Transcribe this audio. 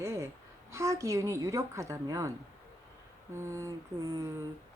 화기운이 유력하다면 그